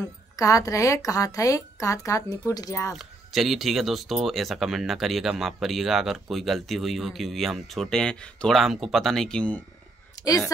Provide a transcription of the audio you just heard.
कहत रहे, कहत है, कहत कहत निपुट जाब। चलिए ठीक है दोस्तों, ऐसा कमेंट ना करिएगा, माफ़ करिएगा अगर कोई गलती हुई हो, क्योंकि हम छोटे हैं थोड़ा, हमको पता नहीं क्यों। इस।